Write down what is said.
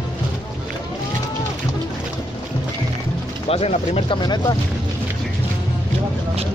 ¿Vas en la primera camioneta?